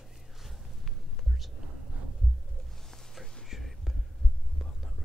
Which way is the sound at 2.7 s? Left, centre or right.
Centre.